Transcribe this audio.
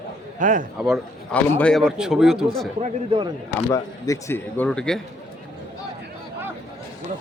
হ্যাঁ। আবার আলম ভাই আবার ছবিও তুলছে। খোরাকি দিতে পারেন। আমরা দেখছি গরুটিকে।